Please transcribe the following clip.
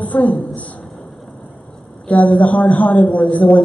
Friends. Gather the hard-hearted ones, the ones.